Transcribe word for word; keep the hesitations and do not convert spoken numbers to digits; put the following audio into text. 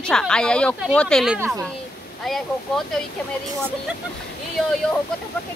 Ahí hay ocote, le dije. Sí, ahí hay jocote, oí que me dijo a mí. Y yo, yo, jocote, ¿por qué?